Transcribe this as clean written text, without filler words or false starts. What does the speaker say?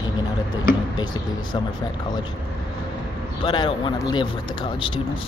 Hanging out at the, you know, basically the summer frat college. But I don't want to live with the college students.